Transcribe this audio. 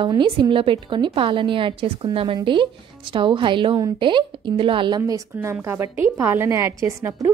స్టవ్ని సిమ్లో పెట్టుకొని పాలని యాడ్ చేసుకుందామండి. స్టవ్ హైలో ఉంటే ఇందులో అల్లం వేసుకున్నాం కాబట్టి పాలని యాడ్ చేసినప్పుడు